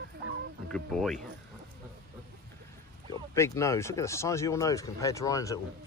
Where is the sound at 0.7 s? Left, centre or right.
Centre.